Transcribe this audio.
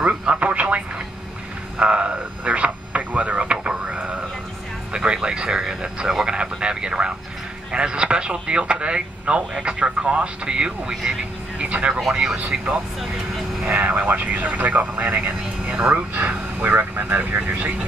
Route, unfortunately. There's some big weather up over the Great Lakes area that we're going to have to navigate around. And as a special deal today, no extra cost to you. We gave each and every one of you a seatbelt, and we want you to use it for takeoff and landing and en route. We recommend that if you're in your seat,